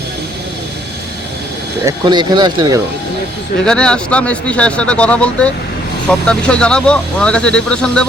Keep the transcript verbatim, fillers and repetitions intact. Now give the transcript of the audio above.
এক্ষুনি এখানে আসলেন কেন? এখানে আসলাম এসপি সাহেবের সাথে কথা বলতে, সবটা বিষয় জানাবো, ওনার কাছে ডেপুটেশন দেবো।